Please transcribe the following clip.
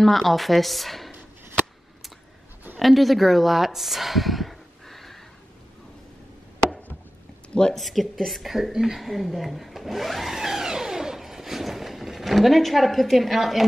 My office under the grow lights. Let's get this curtain undone. I'm going to try to put them out in